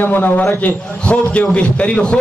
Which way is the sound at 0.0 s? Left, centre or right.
Left.